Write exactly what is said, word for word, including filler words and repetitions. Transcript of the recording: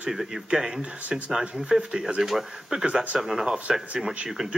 That you've gained since nineteen fifty, as it were, because that's seven and a half seconds in which you can do.